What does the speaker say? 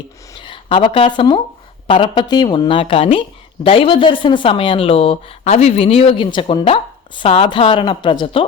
అవకాశము పరపతి ఉన్నా కానీ దైవ దర్శన సమయంలో అవి వినియోగించకుండా సాధారణ ప్రజతో.